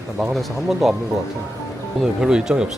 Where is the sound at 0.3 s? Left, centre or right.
Centre.